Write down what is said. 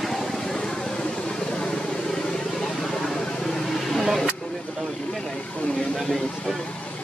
មកវាបដោយមែនហើយកូនវានៅលេងស្ទើ។